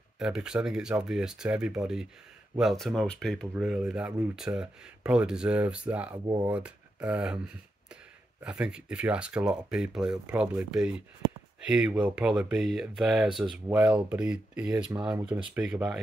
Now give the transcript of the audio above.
because I think it's obvious to everybody, well, to most people really, that Rutter probably deserves that award. I think if you ask a lot of people, he will probably be theirs as well, but he is mine. We're going to speak about